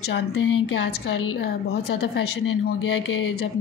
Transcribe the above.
जानते हैं कि आजकल बहुत ज़्यादा फैशन इन हो गया है कि जब।